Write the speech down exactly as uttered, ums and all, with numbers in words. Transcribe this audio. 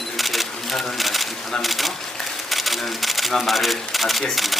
분들께 감사하다는 말씀 전하면서 저는 이만 말을 마치겠습니다.